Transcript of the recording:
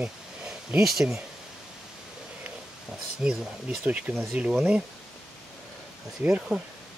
Листьями. Снизу листочки у нас зеленые, а сверху.